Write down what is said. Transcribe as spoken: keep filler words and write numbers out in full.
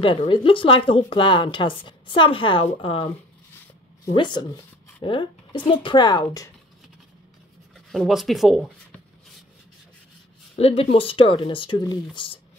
Better. It looks like the whole plant has somehow um, risen. Yeah? It's more proud than it was before. A little bit more sturdiness to the leaves.